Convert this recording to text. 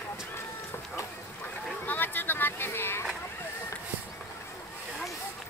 ママちょっと待ってね。